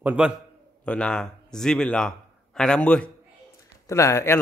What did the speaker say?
Vân vân. Rồi là JBL 280. Tức là L.